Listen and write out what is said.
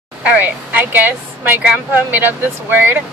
Alright, I guess my grandpa made up this word.